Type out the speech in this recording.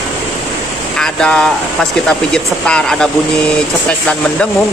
Ada pas kita pijit setar ada bunyi cetrek dan mendengung.